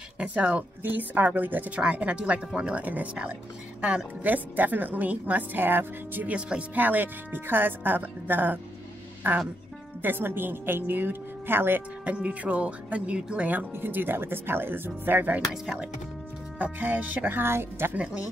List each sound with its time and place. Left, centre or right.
0.2 s speech: right
0.8 s a woman's voice: right
1.9 s a woman's voice: right
12.0 s speech: right
13.7 s a woman's voice: right
15.5 s speech: centre
16.5 s a woman's voice: right
17.4 s a woman's voice: right
17.9 s speech: right